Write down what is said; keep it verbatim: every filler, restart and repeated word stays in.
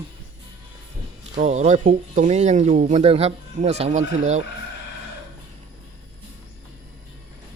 ก็รอยผุตรงนี้ยังอยู่เหมือนเดิมครับ เมื่อสามวันที่แล้ว